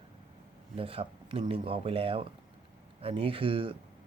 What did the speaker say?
นะครับ11ออกไปแล้ว อันนี้คือ